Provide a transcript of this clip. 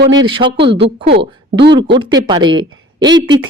জীবনের সকল দুঃখ দূর করতে পারে। এই তিথি।